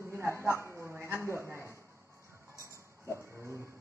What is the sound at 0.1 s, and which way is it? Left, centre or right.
A woman's voice, right.